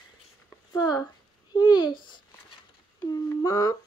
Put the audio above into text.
For his mom.